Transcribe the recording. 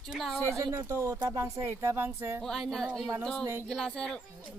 সেই জন্য তো ওটা ভাঙছে, এটা ভাঙছে, কোনো মানুষ নেই। গ্লাসের।